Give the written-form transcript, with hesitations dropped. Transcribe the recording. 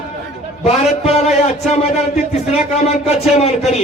भारत पळाला या आजच्या मैदानातील तिसऱ्या क्रमांकाचे मानकरी.